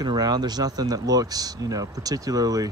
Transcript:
Around, there's nothing that looks, you know, particularly